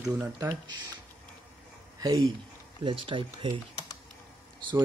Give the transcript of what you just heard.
Do not touch. Hey, let's type hey. So